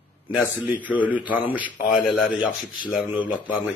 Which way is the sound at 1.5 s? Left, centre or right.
Centre.